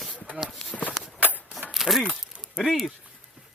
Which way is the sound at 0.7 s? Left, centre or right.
Left.